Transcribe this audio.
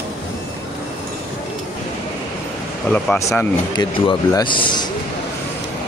Pelepasan gate 12.